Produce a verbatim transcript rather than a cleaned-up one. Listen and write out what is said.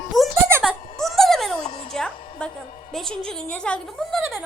Bunda da bak, bunda da ben oynayacağım. Bakın beşinci gün ceza günü, bunda da ben.